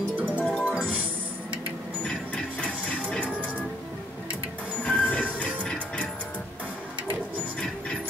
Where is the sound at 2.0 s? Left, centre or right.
Centre.